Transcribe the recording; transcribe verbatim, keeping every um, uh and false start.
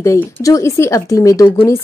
गई, जो इसी अवधि में दोगुनी।